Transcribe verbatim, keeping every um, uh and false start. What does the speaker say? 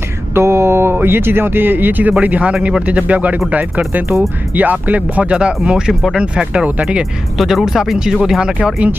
तो ये चीज़ें होती हैं, ये चीज़ें बड़ी ध्यान रखनी पड़ती है जब भी आप गाड़ी को ड्राइव करते हैं, तो ये आपके लिए बहुत ज़्यादा most important factor होता है, ठीक है। तो ज़रूर से आप इन चीज़ों को ध्यान रखें और इन।